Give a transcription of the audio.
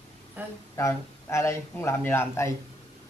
Ừ. Rồi, ai đây muốn làm gì làm tay.